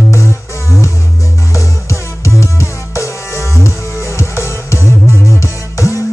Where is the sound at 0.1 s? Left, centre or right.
Left.